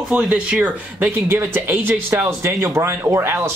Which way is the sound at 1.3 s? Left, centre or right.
Right.